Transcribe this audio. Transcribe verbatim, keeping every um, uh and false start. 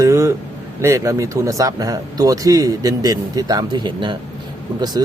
ซื้อเลขแล้วมีทุนทรัพย์นะฮะตัวที่เด่นๆที่ตามที่เห็นนะฮะคุณก็ซื้อ